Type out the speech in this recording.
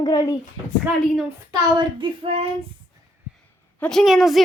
Grali z Haliną w Tower Defense. Znaczy nie no, z